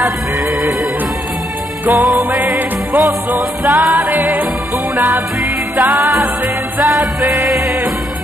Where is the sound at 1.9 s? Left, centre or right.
Centre.